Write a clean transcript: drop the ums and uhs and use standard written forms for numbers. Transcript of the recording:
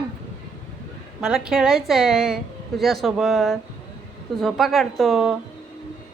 मला खेळायचं आहे तुझ्यासोबत. तू झोपा काढतो.